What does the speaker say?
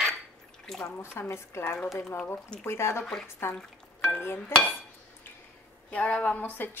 Y vamos a mezclarlo de nuevo con cuidado porque están calientes. Y ahora vamos a echar.